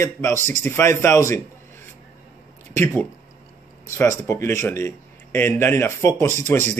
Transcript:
Gɛt bɔt 65,000 pipul as far as di pɔpyuleshɔn de. Ɛn dat na fo constituencies.